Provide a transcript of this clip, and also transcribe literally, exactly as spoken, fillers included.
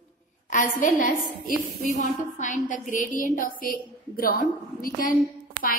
As well as if we want to find the gradient of a ground, we can find.